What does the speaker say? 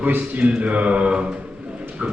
Какой стиль?